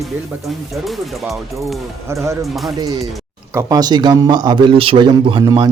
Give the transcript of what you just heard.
Bell button જરૂર દબાવજો. હર હર મહાદેવ. કપાસી ગામમાં આવેલું સ્વયંભૂ હનુમાન.